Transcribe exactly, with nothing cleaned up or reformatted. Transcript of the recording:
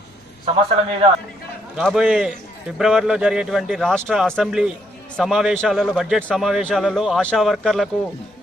సమస్యల మీద రాబోయే ఫిబ్రవరిలో జరిగేటువంటి రాష్ట్ర అసెంబ్లీ సమావేశాలలో, బడ్జెట్ సమావేశాలలో ఆశా వర్కర్లకు.